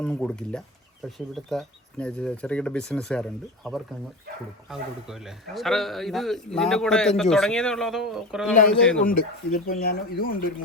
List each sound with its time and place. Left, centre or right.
0.0 s a man's voice: centre
9.0 s speech: left